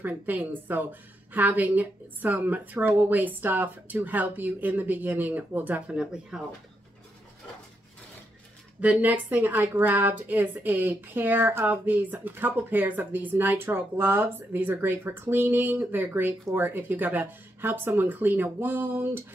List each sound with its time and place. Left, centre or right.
0.0 s speech: right
5.9 s speech: centre
8.8 s speech: right